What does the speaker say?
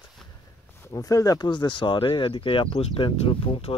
Un fel de apus de soare, adică e apus pentru punctul.